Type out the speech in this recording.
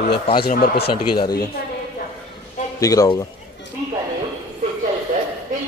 है, 5 नंबर पर शंट की जा रही है, दिख रहा होगा।